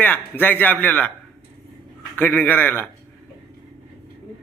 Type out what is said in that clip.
जायचे आपल्याला कटिंग करायला.